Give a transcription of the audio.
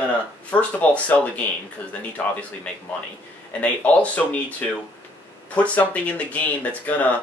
Gonna, first of all, sell the game, because they need to obviously make money, and they also need to put something in the game that's gonna